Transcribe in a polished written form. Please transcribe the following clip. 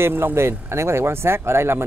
Long Điền. Anh em có thể quan sát ở đây là mình.